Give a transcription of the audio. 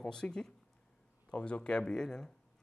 Conseguir. Talvez eu quebre ele, né?